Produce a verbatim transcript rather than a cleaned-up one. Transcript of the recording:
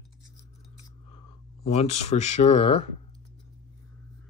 Once for sure.